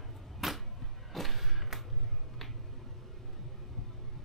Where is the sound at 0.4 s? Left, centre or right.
Centre.